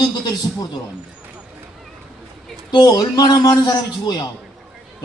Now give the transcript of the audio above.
것들이 수포로 돌아갑니다. 또 얼마나 많은 사람이 죽어야 하고.